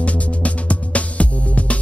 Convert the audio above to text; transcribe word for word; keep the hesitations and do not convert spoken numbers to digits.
(no speech)